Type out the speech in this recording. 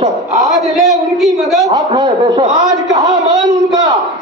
आज ले उनकी मदद, हक है बेशक। आज कहा मान उनका।